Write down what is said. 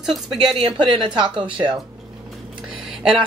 Took spaghetti and put it in a taco shell. And I